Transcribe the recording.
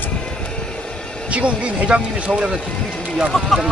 지금 우리 회장님이 서울에서 집중 준비하고 기다리고.